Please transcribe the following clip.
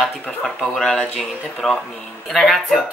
Per far paura alla gente, però niente. Ragazzi, ho